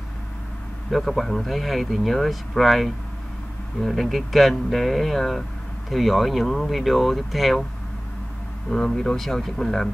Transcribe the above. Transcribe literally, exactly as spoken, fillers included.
Nếu các bạn thấy hay thì nhớ subscribe, đăng ký kênh để uh, theo dõi những video tiếp theo. Uh, video sau chắc mình làm.